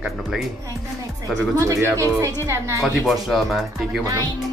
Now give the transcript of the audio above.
काट्नुको लागि। तपाईँको छोरी अब कति वर्षमा टेक्यो भनौँ?